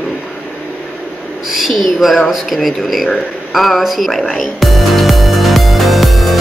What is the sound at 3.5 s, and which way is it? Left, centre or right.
Music, centre.